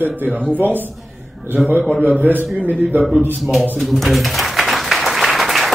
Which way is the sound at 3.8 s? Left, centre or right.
Centre.